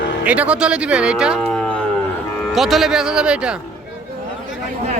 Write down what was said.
এটা কত হলে দিবেন? এটা কত হলে বেচা যাবে এটা?